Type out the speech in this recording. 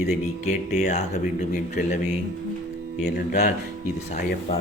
இதை நீ கேட்டே ஆக வேண்டும் என் செல்லமே. ஏனென்றால் இது சாயப்பா.